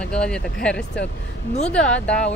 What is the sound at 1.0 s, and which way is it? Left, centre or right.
Speech, left.